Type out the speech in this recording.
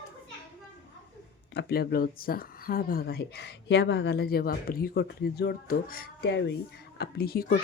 आपल्या ब्लाऊजचा हा भाग आहे. ह्या भागाला जेव्हा आपण ही कटोरी जोडतो त्यावेळी आपली ही कटोरी.